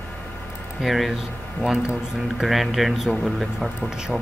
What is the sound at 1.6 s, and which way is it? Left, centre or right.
Speech, centre.